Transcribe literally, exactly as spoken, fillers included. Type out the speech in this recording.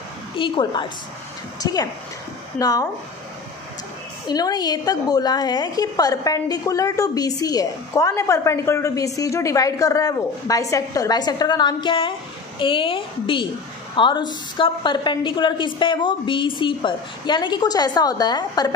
Equal parts. ठीक है, now in लोगों ने ये तक बोला है कि perpendicular to B C है। कौन है perpendicular to B C? जो डिवाइड कर रहा है वो बाइसेक्टर। बाइसेक्टर का नाम क्या है? A D, और उसका परपेंडिकुलर किस पे है वो? बी सी पर। यानी कि कुछ ऐसा होता है।